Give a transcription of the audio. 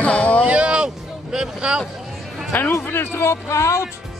Yo, we hebben het gehaald. En hoeveel is erop gehaald?